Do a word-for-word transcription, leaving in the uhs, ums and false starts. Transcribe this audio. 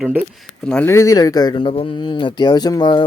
നല്ല രീതിയിൽ അഴുക്കായിട്ടുണ്ട്. അപ്പം അത്യാവശ്യം.